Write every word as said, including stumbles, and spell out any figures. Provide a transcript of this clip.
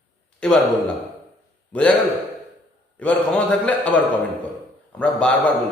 এবার বললাম, বোঝা গেল? এবার ক্ষমতা থাকলে আবার কমেন্ট করো। আমরা বারবার বলি।